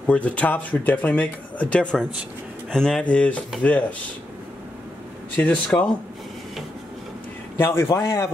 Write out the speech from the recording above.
Where the tops would definitely make a difference, and that is this. See this skull? Now, if I have